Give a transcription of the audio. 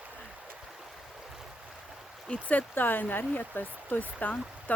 І це та енергія, той стан, та